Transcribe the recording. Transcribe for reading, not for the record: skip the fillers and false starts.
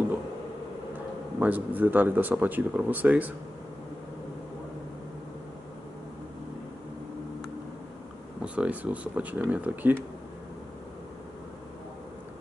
Mais uns detalhes da sapatilha para vocês. Vou mostrar esse sapatilhamento aqui.